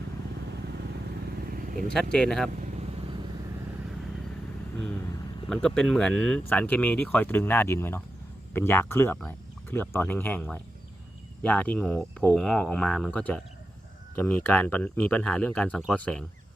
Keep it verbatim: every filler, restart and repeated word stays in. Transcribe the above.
เห็นชัดเจนนะครับ อืมมันก็เป็นเหมือนสารเคมีที่คอยตรึงหน้าดินไว้เนาะเป็นยาเคลือบไว้เคลือบตอนแห้งๆไว้ หญ้าที่โงโผล่งอกออกมามันก็จะจะมีการมีปัญหาเรื่องการสังเคราะห์แสง